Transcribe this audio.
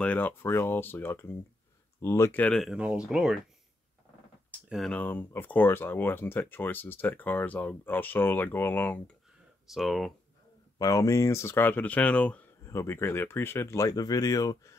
Lay it out for y'all so y'all can look at it in all its glory. And of course, I will have some tech choices, tech cards I'll show as I go along. So by all means, subscribe to the channel. It'll be greatly appreciated. Like the video.